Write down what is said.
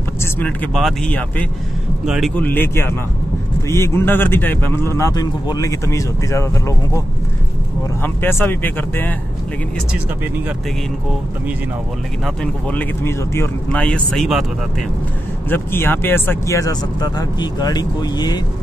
25 minute के बाद ही यहाँ पे गाड़ी को लेके आना। तो ये गुंडागर्दी टाइप है, मतलब ना तो इनको बोलने की तमीज़ होती ज़्यादातर लोगों को, और हम पैसा भी पे करते हैं लेकिन इस चीज़ का पे नहीं करते कि इनको तमीज़ ही ना हो बोलने की। ना तो इनको बोलने की तमीज़ होती है और ना ये सही बात बताते हैं। जबकि यहाँ पे ऐसा किया जा सकता था कि गाड़ी को ये